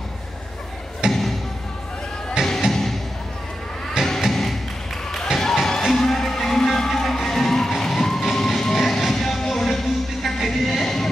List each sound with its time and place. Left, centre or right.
1.0 s music: centre
2.4 s music: centre
2.7 s music: centre
4.0 s a sound: centre
4.3 s music: centre